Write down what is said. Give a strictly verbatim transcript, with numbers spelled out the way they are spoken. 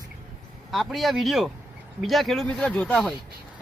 આપણી આ વિડીયો બીજા ખેડૂત મિત્રો જોતા હોય.